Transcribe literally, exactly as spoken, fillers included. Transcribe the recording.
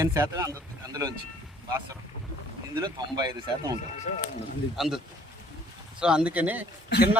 శాతం అందుతుంది అందులోంచి భాస్వరం. ఇందులో తొంభై ఐదు శాతం ఉంటుంది, అందుతుంది. సో అందుకని చిన్న.